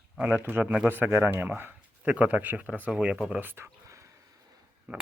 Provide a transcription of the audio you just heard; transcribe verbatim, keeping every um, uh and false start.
Ale tu żadnego segera nie ma. Tylko tak się wprasowuje po prostu.